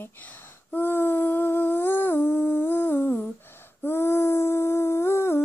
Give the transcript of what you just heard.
Ooh, ooh.